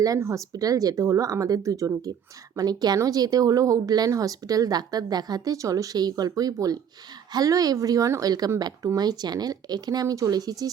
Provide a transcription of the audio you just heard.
Woodland hospital যেতে হলো আমাদের দুজনকে। মানে কেন যেতে হলো woodland hospital doctor দেখাতে, চলো সেই গল্পই বলি। Hello everyone, welcome back to my channel. এখানে আমি চলে এসেছি।